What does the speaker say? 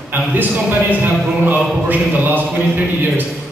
And these companies have grown out of proportion in the last 20-30 years.